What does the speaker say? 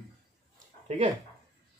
ठीक है।